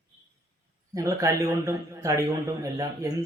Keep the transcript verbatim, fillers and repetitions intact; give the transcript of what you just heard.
ഞങ്ങൾ കല്ലുകൊണ്ടും തടി കൊണ്ടും എല്ലാം എന്ത്.